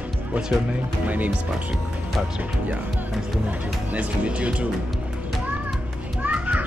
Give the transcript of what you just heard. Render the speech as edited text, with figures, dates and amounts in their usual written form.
What's your name? My name is Patrick. Patrick. Yeah. Nice to meet you. Nice to meet you too.